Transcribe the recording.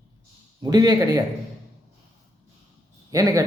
முடிவே கிடையாது. ஏன்னு.